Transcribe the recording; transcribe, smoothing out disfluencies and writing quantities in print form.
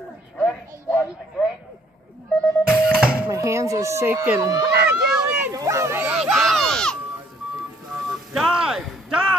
Ready? Watch the gate. My hands are shaking. Come on, Dylan! Dive! Dive!